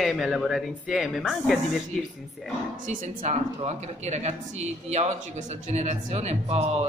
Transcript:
A lavorare insieme, ma anche a divertirsi insieme. Sì, senz'altro, anche perché i ragazzi di oggi, questa generazione è un po'